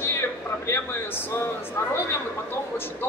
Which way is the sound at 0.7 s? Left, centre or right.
Left.